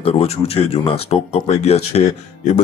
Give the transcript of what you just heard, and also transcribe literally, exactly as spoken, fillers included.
ઓછું છે, જૂના સ્ટોક કપાઈ ગયા છે, એ.